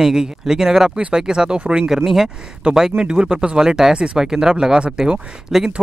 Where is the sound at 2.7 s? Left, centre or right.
Centre.